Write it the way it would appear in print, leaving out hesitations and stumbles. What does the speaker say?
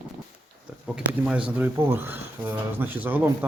Так, поки піднімаюся на другий поверх, значить, загалом там.